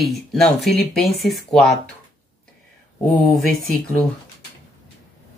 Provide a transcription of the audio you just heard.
Não, Filipenses 4, o versículo.